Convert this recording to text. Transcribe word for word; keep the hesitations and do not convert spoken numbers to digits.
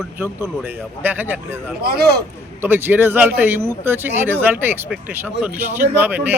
পর্যন্ত লড়ে যাব, দেখা যাক রেজাল্ট। তবে যে রেজাল্টটা এই মুহূর্তে হয়েছে, এই রেজাল্টে এক্সপেকটেশন তো নিশ্চিতভাবে নেই।